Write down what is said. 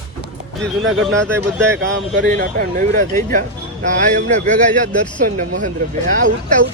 જુનાગઢના હતા એ બધાએ કામ કરીને અટાણ નવરા થઈ ગયા. આ એમને ભેગા છે દર્શન ને મહેન્દ્રભાઈ. આ ઉઠતા.